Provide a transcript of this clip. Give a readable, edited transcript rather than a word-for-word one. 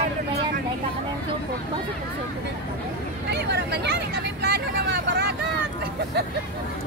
Ayan, dahil ka kami ang supok. Bakit ang supok? Ay, wala man yan. Kami plano na mga baragat.